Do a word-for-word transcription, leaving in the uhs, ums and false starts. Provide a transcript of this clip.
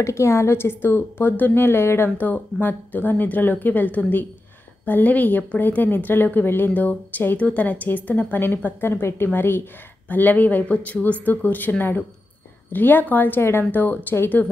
ఇప్పటికీ ఆలోచిస్తూ పొద్దున్నే లేయడంతో మత్తుగా నిద్రలోకి వెళ్తుంది. పల్లవి ఎప్పుడైతే నిద్రలోకి వెళ్ళిందో చైతు తన చేస్తున్న పనిని పక్కన పెట్టి మరీ పల్లవి వైపు చూస్తూ కూర్చున్నాడు. రియా కాల్ చేయడంతో చైతు.